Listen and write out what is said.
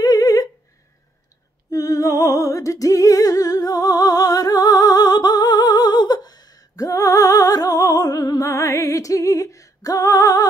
Lord, dear Lord above, God Almighty, God.